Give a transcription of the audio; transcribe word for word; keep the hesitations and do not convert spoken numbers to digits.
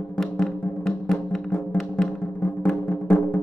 (no speech)